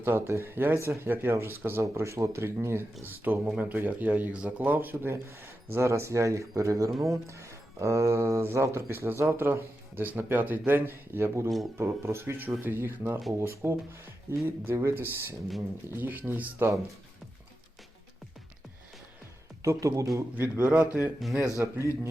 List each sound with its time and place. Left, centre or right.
0.0 s speech: right
6.9 s speech: centre
7.3 s speech: right
19.6 s speech: right
20.4 s speech: right
21.6 s speech: right